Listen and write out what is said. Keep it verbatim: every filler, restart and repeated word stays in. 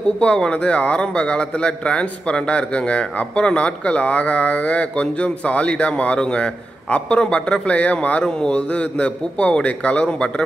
பூப்பாவானது ஆரம்ப காலத்தில் டிரான்ஸ்பரண்டாக இருக்குங்க. அப்புறம் நாட்கள் ஆக ஆக கொஞ்சம் சாலிடாக மாறுங்க. அப்புறம் பட்டர்ஃப்ளையாக மாறும்போது இந்த பூப்பாவுடைய கலரும் பட்டர்.